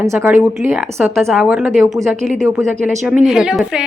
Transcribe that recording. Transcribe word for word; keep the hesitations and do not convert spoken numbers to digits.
आणि सकाळी उठली, स्वतःच आवरलं, देवपूजा केली. देवपूजा केल्याशिवाय मी निघत नाही.